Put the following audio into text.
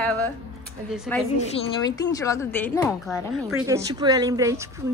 Mas enfim, eu entendi o lado dele. Não, claramente. Porque, tipo, eu lembrei, tipo,